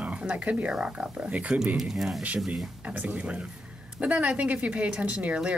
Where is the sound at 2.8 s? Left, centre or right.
Right.